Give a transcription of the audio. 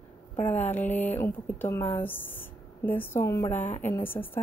Para darle un poquito más de sombra en esas.